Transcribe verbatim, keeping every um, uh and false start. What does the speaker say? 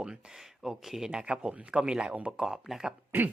ผมโอเคนะครับผมก็มีหลายองค์ประกอบนะครับ